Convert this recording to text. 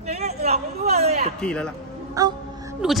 หลอกไปทั่วเลยอ่ะ ทุกที่แล้วล่ะ เอ้าหนู